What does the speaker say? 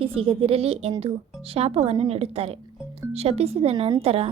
ಸಿಗದಿರಲಿ ಎಂದು ಶಾಪವನ್ನು ನೀಡುತ್ತಾರೆ. ಶಪಿಸಿದ ನಂತರ.